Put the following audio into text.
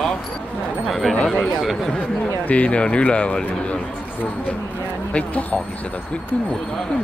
Teine on üleval ju seal. Ta ei tahagi seda, külmutab küll.